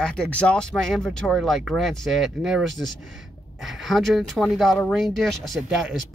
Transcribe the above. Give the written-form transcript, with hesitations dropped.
I had to exhaust my inventory like Grant said, and there was this $120 ring dish. I said, that is